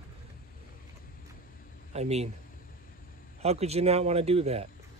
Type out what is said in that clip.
I mean, how could you not want to do that?